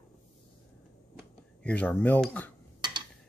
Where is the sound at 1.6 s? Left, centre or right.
Centre.